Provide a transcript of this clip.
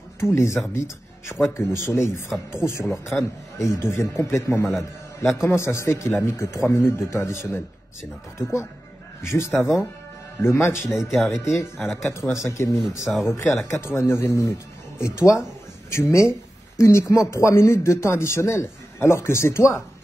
Tous les arbitres, je crois que le soleil il frappe trop sur leur crâne et ils deviennent complètement malades. Là, comment ça se fait qu'il a mis que 3 minutes de temps additionnel? C'est n'importe quoi. Juste avant, le match, il a été arrêté à la 85e minute. Ça a repris à la 89e minute. Et toi, tu mets uniquement 3 minutes de temps additionnel. Alors que c'est toi.